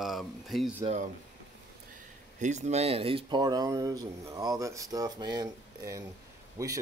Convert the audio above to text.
He's the man. He's part owners and all that stuff, man. And we should.